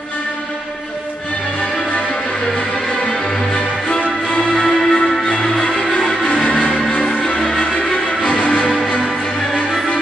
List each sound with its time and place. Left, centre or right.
3.1 s music: left
4.6 s music: centre
8.2 s music: left